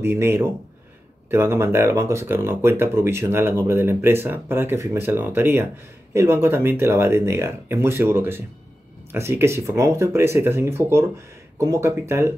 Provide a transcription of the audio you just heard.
Dinero, te van a mandar al banco a sacar una cuenta provisional a nombre de la empresa para que firmes en la notaría. El banco también te la va a denegar, es muy seguro que sí. Así que si formamos tu empresa y estás en Infocorp, como capital